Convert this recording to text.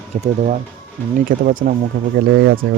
খেতে দেওয়ার। এমনি খেতে পারছে না, মুখে ফুখে লেগে গেছে।